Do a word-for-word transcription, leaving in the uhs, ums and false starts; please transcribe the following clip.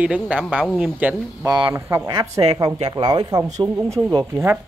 Đứng đảm bảo nghiêm chỉnh, bò không áp xe, không chặt lỗi, không xuống úng xuống ruột gì hết.